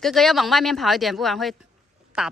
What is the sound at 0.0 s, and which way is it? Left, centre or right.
A woman's voice, centre.